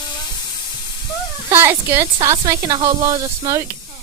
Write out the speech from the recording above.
That is good. That's making a whole lot of smoke.